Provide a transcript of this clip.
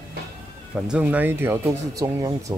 反正那一条都是中央走。